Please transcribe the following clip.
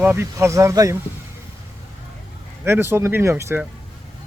Bir pazardayım. Neresi olduğunu bilmiyorum işte.